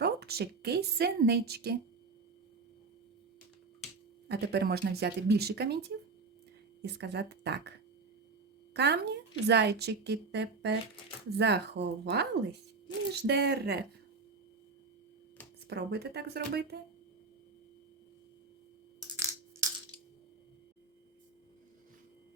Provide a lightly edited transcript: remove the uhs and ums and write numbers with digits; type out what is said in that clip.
Горобчики й синички. А тепер можна взяти більше камінців і сказати так. Камні зайчики тепер заховались між дерев. Спробуйте так зробити.